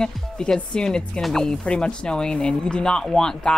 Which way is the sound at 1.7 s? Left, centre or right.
Left.